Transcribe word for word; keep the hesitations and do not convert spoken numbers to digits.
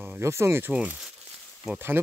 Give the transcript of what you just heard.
엽성이 좋은 뭐 단엽.